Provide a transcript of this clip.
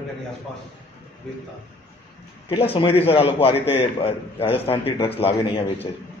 રૂપિયાની આસપાસ વેચતા. કેટલા સમયથી સર આ લોકો આ રીતે રાજસ્થાનથી ડ્રગ્સ લાવીને અહીંયા વેચે છે?